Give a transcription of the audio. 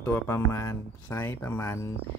ตัวประมาณไซส์ประมาณ